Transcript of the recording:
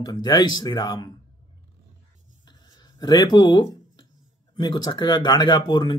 ఉంటుంది. జై శ్రీరామ్. రేపు మీకు చక్కగా గాణగాపూర్ నుంచి.